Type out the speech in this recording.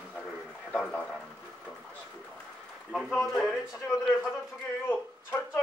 인사를 해달라라는 그런 것이고요. 감사원은 LH 직원들의 사전투기 의혹 철저.